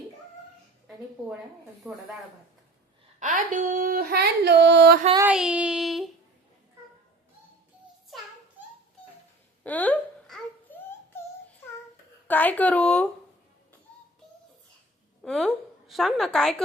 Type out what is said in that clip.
आणि पोळ्या आणि थोडा डाळ भात. आदू, हॅलो, हाय. काय करू? सांग ना काय.